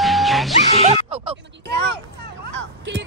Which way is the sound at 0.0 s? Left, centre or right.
Centre.